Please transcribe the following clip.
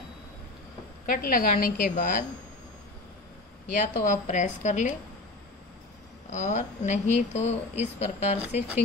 Cut लगाने के बाद या तो आप प्रेस कर लें और नहीं तो इस प्रकार से।